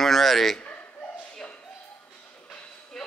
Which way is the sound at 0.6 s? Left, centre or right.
Left.